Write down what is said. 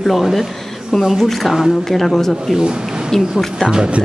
Esplode come un vulcano, che è la cosa più importante.